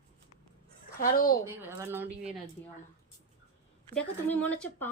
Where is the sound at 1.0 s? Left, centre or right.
Left.